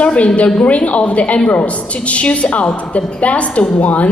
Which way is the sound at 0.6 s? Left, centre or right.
Left.